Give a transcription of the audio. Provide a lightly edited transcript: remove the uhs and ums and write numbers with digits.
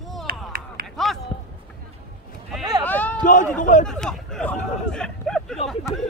야, 이제 너가 해야지.